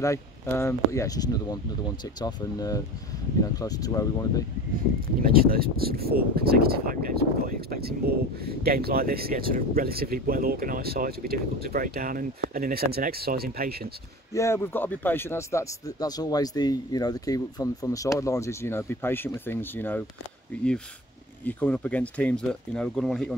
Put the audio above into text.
Today. But yeah, it's just another one ticked off, and closer to where we want to be. You mentioned those sort of 4 consecutive home games we've got. Are you expecting more games like this against sort of relatively well organised sides will be difficult to break down, and in a sense an exercise in patience? Yeah, we've got to be patient. That's always the key from the sidelines is, be patient with things. You know, you're coming up against teams that are going to want to hit you on